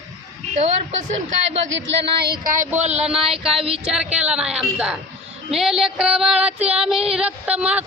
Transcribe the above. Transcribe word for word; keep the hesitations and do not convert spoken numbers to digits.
तवरपासून काय बघितलं नाही, काय बोललं नाही, काय विचार केला नाही आमचा. मी लेकरा बाळाची आम्ही रक्त मास.